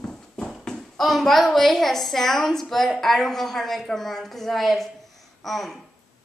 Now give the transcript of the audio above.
Oh, and by the way, it has sounds, but I don't know how to make them run because I have